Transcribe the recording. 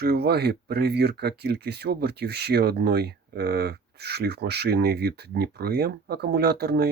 Уваги перевірка кількість обертів ще одної шліфмашини від Дніпро М акумуляторної.